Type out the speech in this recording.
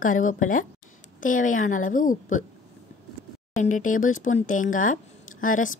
கருவேப்பிலை, தேவையான அளவு உப்பு, 2 டேபிள் ஸ்பூன் தேங்காய், அரை.